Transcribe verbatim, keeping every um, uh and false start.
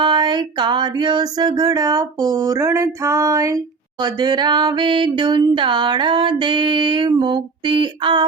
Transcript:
કાર્ય સઘળા પૂરણ થાય. પધરાવે દુંદાળા દેવ, મુક્તિ.